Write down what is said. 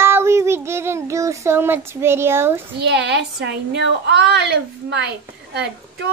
Sorry we didn't do so much videos. Yes, I know all of my adorable.